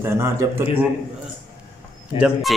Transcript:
है ना, जब तक वो जब।